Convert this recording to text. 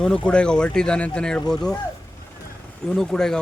ಇವನು ಕೂಡ ಈಗ ಹೊರಟಿದ್ದಾನೆ ಅಂತಲೇ ಹೇಳ್ಬೋದು. ಇವನು ಕೂಡ ಈಗ.